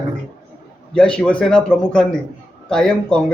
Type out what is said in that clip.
ज्या शिवसेना प्रमुखांनी कायम काँग्रेस.